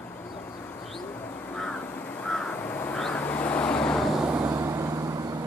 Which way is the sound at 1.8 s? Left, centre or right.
Left.